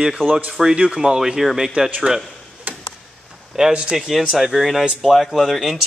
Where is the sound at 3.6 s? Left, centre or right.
Centre.